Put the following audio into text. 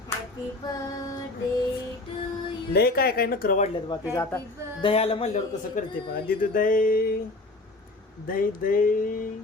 Happy birthday to you. लय काय काय नखरं वाढल्यात बा तिचं आता. दह्याला म्हणल्यावर कसं करते बा दिदू. दही दही दही.